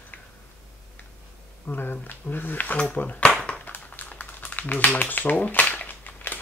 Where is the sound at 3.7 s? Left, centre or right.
Left.